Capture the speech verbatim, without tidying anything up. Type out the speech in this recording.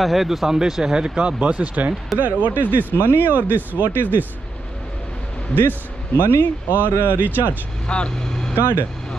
है दुशांबे शहर का bus stand. Brother, what is this, money और this, what is this? This money और recharge? Card. Card.